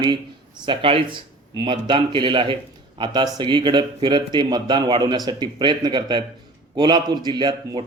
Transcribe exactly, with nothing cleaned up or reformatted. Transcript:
सकाळीच मतदान केलेलं आहे. आता सगळीकडे फिरत ते मतदान वाढवण्यासाठी प्रयत्न करतायत. कोल्हापूर जिल्ह्यात मोठ्या.